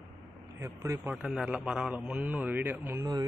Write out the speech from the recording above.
எப்படி போட்டேன்னு தெரில, பரவாயில்ல. 300 வீடியோ, 300.